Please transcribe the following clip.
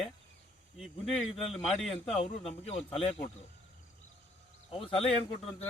ಈ ಗುಣಿ ಇದರಲ್ಲಿ ಮಾಡಿ ಅಂತ ಅವರು ನಮಗೆ ಒಂದು ಸಲಹೆ ಕೊಟ್ಟರು. ಅವ್ರು ಸಲಹೆ ಏನು ಕೊಟ್ಟರು ಅಂತ.